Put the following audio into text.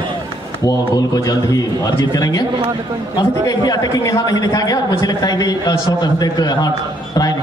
वो गोल को जल्द ही अर्जित करेंगे। अभी तक एक भी अटैकिंग यहाँ नहीं देखा गया और मुझे लगता है कि शॉट अभी तक यहाँ ट्राई नहीं।